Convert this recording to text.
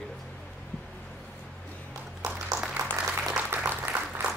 Gracias.